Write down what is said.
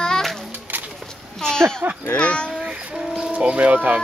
欸，我没有躺。